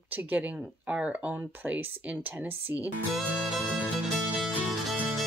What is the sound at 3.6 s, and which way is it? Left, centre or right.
Music, right.